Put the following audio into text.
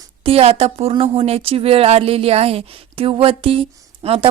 ती आता पूर्ण होण्याची वेळ आलेली आहे किंवा ती आता.